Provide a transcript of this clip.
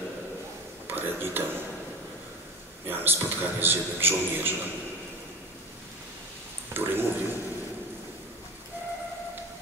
Parę dni temu miałem spotkanie z jednym żołnierzem, który mówił,